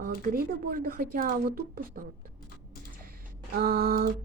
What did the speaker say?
Гріна можна хоча вот тут поставити.